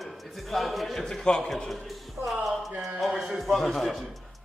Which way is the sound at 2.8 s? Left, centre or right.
Centre.